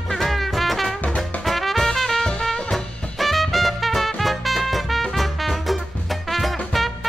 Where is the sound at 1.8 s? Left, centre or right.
Centre.